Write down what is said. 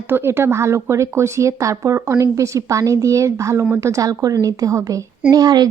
তো এটা ভালো করে কষিয়ে তারপর অনেক বেশি পানি দিয়ে ভালো মতো জাল করে নিতে হবে। নেহারির।